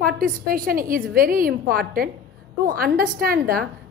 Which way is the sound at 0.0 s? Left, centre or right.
Right.